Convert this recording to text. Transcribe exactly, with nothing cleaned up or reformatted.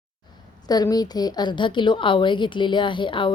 तर मी इथे अर्धा किलो आवळे घेतलेले आहे. आवळे.